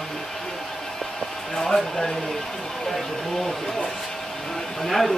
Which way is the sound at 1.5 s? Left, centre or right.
Centre.